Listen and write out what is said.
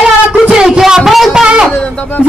अलावा कुछ नहीं किया। बोलता है।